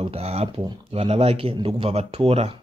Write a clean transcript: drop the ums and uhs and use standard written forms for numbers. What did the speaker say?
Kuti haapo, vana vake ndokubva vatora.